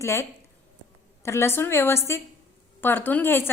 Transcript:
आहेत. तर लसूण व्यवस्थित परतून घ्यायचा.